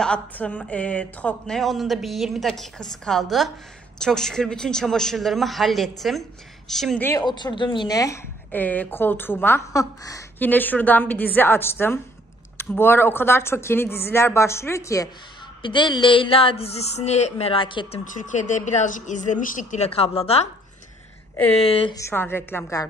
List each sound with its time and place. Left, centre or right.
0.0 s a woman's voice: centre
21.5 s a woman's voice: centre